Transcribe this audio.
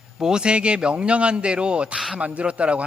모세에게 명령한 대로 다 만들었다라고.